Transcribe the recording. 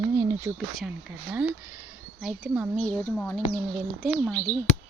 నేను చూపించాను కదా. అయితే మమ్మీ ఈరోజు మార్నింగ్ నేను వెళ్తే మాది.